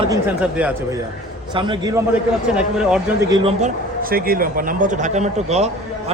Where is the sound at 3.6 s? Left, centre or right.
Right.